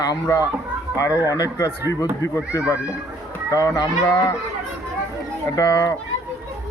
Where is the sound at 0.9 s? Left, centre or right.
Left.